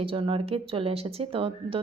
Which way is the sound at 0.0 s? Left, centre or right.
Right.